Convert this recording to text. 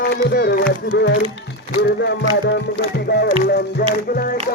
Damodar Vasudev Hari गिरिजां माधवं Gopika वल्लभं Janaki Nayak.